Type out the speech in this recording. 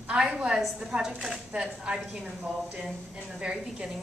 The project that I became involved in the very beginning.